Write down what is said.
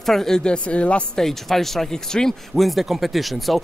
The last stage, Firestrike Extreme, wins the competition. So